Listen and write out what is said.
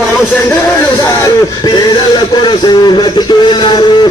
శంకరుడు సారు పేదల కొరకు బతికినారు.